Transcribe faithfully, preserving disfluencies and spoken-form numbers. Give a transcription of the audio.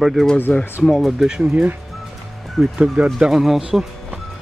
But there was a small addition here. We took that down also.